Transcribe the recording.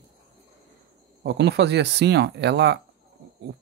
Ó, quando eu fazia assim, ó,